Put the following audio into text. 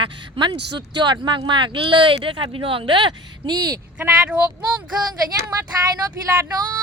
มันสุดยอดมากๆเลยเด้อค่ะพี่น้องเด้อนี่ขนาด6 โมงครึ่งก็ยังมาถ่ายเนาะพี่ลาดเนาะ